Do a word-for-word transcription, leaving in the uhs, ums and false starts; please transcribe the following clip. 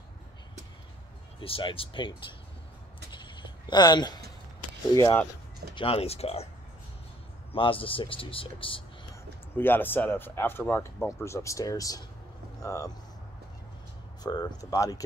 Besides paint. Then we got Johnny's car, Mazda six two six. We got a set of aftermarket bumpers upstairs um, for the body kit.